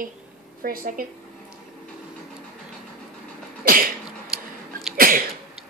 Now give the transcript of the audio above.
For a second.